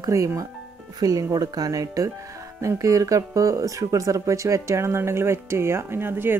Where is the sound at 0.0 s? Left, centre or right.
Right.